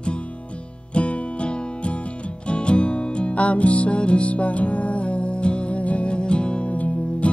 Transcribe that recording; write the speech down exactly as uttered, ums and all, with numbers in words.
I'm satisfied.